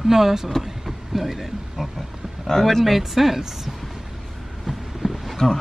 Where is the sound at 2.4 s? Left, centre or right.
Centre.